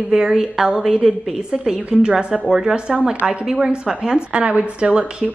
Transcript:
Very elevated basic that you can dress up or dress down. Like I could be wearing sweatpants and I would still look cute.